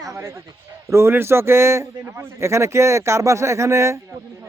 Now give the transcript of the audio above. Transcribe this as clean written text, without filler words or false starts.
রুহুলির চকে। এখানে কে কার বাসা এখানে?